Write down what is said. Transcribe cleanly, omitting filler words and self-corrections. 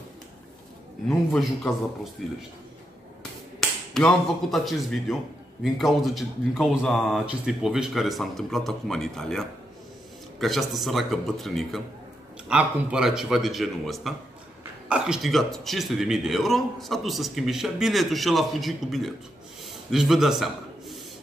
Nu vă jucați la prostiile ăștia. Eu am făcut acest video din cauza acestei povești care s-a întâmplat acum în Italia, că această săracă bătrânică a cumpărat ceva de genul ăsta, a câștigat 500.000 de euro, s-a dus să schimbe și ea biletul și el a fugit cu biletul. Deci vă dați seama.